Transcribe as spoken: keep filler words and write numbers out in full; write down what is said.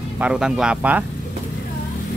Parutan kelapa.